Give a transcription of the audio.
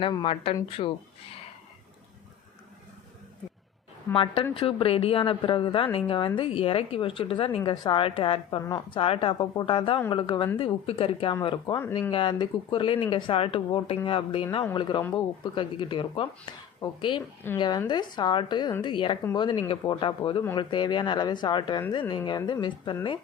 Mutton soup. Mutton soup ரெடியான பிறகு தான் நீங்கள் வந்து இறக்கி வச்சுட்டு தான் நீங்கள் சால்ட் ஆட் பண்ணணும். சால்ட் அப்போ போட்டால் தான் உங்களுக்கு வந்து உப்பு கரிக்காமல் இருக்கும். நீங்கள் அந்த குக்கர்லேயே நீங்கள் சால்ட்டு போட்டிங்க அப்படின்னா உங்களுக்கு ரொம்ப உப்பு கக்கிக்கிட்டு இருக்கும். ஓகே, இங்கே வந்து சால்ட்டு வந்து இறக்கும்போது நீங்கள் போட்டால் போதும். உங்களுக்கு தேவையான அளவு சால்ட்டு வந்து நீங்கள் வந்து மிக்ஸ் பண்ணி.